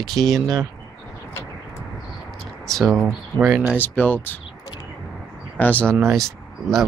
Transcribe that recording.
Key in there. So very nice built, has a nice level.